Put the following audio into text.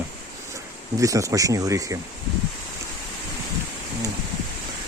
Дійсно смачні горіхи.